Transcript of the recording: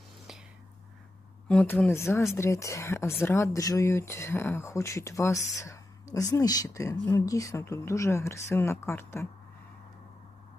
От вони заздрять, зраджують, хочуть вас знищити. Ну, дійсно, тут дуже агресивна карта.